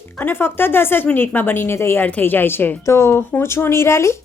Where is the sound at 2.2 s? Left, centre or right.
Left.